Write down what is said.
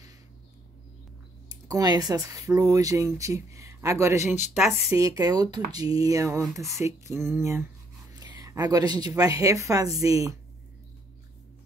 Com essas flores, gente. Agora a gente tá seca, é outro dia, ó, tá sequinha. Agora a gente vai refazer.